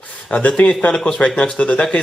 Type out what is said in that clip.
The Three of Pentacles right next to the deck.